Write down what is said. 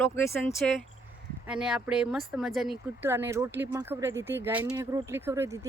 Location છે અને આપણે મસ્ત મજાની કૂતરાને રોટલી પણ ખવડાવી દીધી, ગાયને એક રોટલી ખવડાવી દીધી.